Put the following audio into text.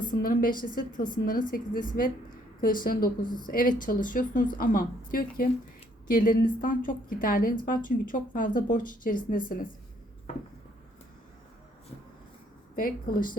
Tılsımların beşlisi, tılsımların sekizlisi ve kılıçların dokuzlusu. Evet, çalışıyorsunuz ama diyor ki gelirinizden çok giderleriniz var. Çünkü çok fazla borç içerisindesiniz. Ve kılıçların